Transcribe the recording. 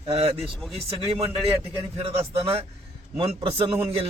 देशमुख ही सगळी मंडळी या ठिकाणी फिरत असताना मन प्रसन्न होऊन गेले.